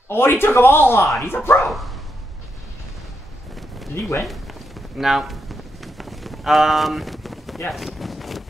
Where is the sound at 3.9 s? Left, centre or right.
Left.